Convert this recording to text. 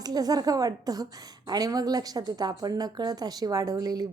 असल्यासारखं वाटतं. आणि मग लक्षात येतं आपण नकळत अशी वाढवलेली.